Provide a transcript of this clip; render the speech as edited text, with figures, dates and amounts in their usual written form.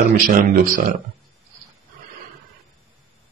می‌شه همین دو سر.